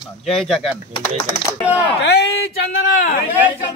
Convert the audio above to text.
జై జగన్, జై చందన.